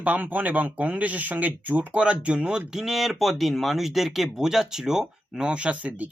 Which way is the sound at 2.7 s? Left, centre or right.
Centre.